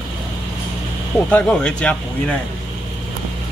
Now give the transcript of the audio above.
哦，泰国话真肥呢。